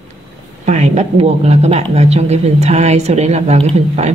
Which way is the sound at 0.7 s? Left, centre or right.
Right.